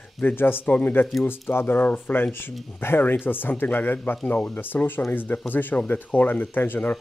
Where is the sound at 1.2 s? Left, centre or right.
Left.